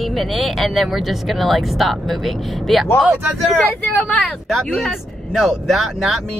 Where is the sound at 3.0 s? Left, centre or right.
Right.